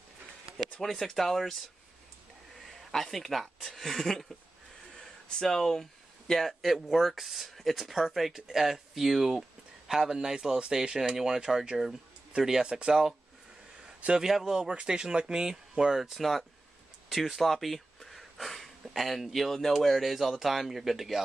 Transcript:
Yeah, $26? I think not. So, yeah, it works. It's perfect if you have a nice little station and you want to charge your 3DS XL. So if you have a little workstation like me, where it's not too sloppy, and you'll know where it is all the time, you're good to go.